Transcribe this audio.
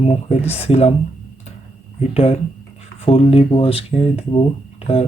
মুখের সিলাম। এটার ফুল রিভিউ আজকে দেবো। এটা।